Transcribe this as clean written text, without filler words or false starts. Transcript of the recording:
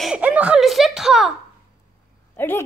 أمي خلصتها.